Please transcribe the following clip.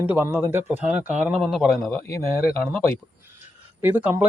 വന്നതിന്റെ പ്രധാന കാരണമെന്ന് പറയുന്നത് ഈ നേരെ കാണുന്ന പൈപ്പ്. ഇത് കംപ്ലൈൻറ്റ്.